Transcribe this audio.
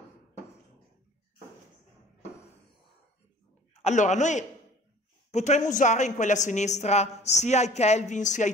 Allora, noi potremmo usare in quella a sinistra sia i Kelvin sia i